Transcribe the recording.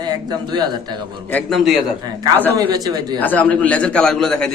একদম 2000 টাকা পড়বে। একদম 2000। হ্যাঁ, কালদমই বেচে ভাই 2000। আচ্ছা, আমরা একটু লেজের কালার গুলো দেখাই।